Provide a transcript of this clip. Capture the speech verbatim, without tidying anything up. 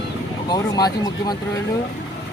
గౌరవ మాజీ ముఖ్యమంత్రులు.